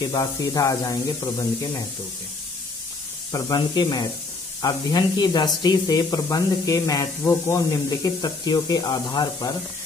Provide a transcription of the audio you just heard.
के बाद सीधा आ जाएंगे प्रबंध के महत्व पे। प्रबंध के महत्व अध्ययन की दृष्टि से प्रबंध के महत्व को निम्नलिखित तथ्यों के आधार पर।